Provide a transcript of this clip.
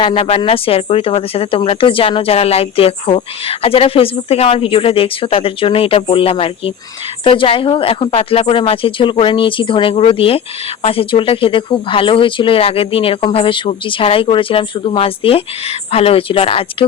রান্না বান্না শেয়ার করি তোমাদের সাথে। তোমরা তো জানো যারা লাইভ দেখো, আর যারা ফেসবুক থেকে আমার ভিডিওটা দেখছো তাদের জন্য এটা বললাম আর কি। তো যাই হোক, এখন পাতলা করে মাছের ঝোল করে নিয়েছি ধনে গুঁড়ো দিয়ে। মাছের ঝোলটা খেতে খুব ভালো হয়েছিল। এর আগের দিন এরকমভাবে সবজি ছাড়াই করেছিলাম, শুধু মাছ দিয়ে, ভালো হয়েছিল। আর আজকেও।